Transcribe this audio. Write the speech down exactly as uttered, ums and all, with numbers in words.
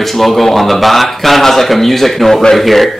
Logo on the back. Kind of has like a music note right here.